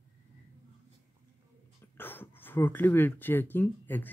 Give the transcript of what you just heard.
Fruity will checking.